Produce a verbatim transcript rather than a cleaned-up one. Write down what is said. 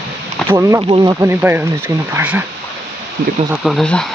फोनमा बोल्न पनि बाहिर निस्किनु पर्छ, देख्न सक्नुहुँदैछ।